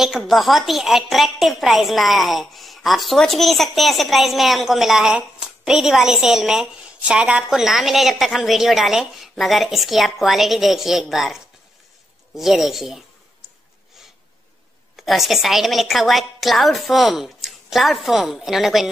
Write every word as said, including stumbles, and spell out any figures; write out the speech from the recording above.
एक बहुत ही attractive price में आया है। आप सोच भी नहीं सकते ऐसे प्राइस में हमको मिला है प्री दिवाली सेल में। शायद आपको ना मिले जब तक हम वीडियो डालें, मगर इसकी आप क्वालिटी देखिए एक बार, ये देखिए। और इसके साइड में लिखा हुआ है cloud foam, cloud foam. इन्होंने कोई।